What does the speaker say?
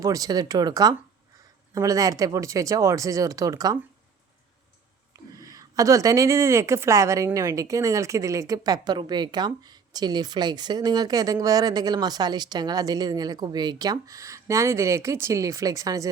പൊടിച്ചതിട്ട് കൊടുക്കാം. നമ്മൾ നേരത്തെ പൊടിച്ച് വെച്ച ഓട്സ് ചേർത്ത് കൊടുക്കാം. അതുപോലെ തന്നെ ഇനി ഇതിലേക്ക് ഫ്ലേവറിങ്ങിന് വേണ്ടിയിട്ട് നിങ്ങൾക്കിതിലേക്ക് പെപ്പർ ഉപയോഗിക്കാം, ചില്ലി ഫ്ലേക്സ്, നിങ്ങൾക്ക് വേറെ എന്തെങ്കിലും മസാല ഇഷ്ടങ്ങൾ അതിൽ നിങ്ങൾക്ക് ഉപയോഗിക്കാം. ഞാനിതിലേക്ക് ചില്ലി ഫ്ലേക്സ് ആണ്.